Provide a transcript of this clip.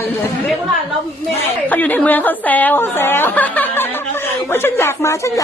เขาอยู่ในเมืองเขาแซวเขาแซว ว่าฉันอยากมาฉันอยาก